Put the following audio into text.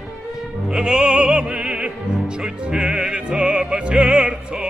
Бывало мы, чуть девица по сердцу.